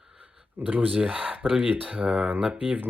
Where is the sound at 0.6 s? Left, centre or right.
Right.